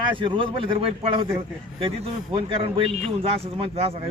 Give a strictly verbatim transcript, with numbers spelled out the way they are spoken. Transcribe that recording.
अशी रोज बोलले तर बैल पळवते. कधी तुम्ही फोन करा आणि बैल घेऊन जा असंच म्हणतात, असं काय.